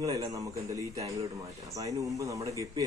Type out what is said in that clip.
നിങ്ങളെല്ലാം നമുക്ക് എന്തായാലും ഈ ടാങ്കിലോട്ട് മാറ്റാം. അപ്പൊ അതിന് മുമ്പ് നമ്മുടെ ഗപ്പി.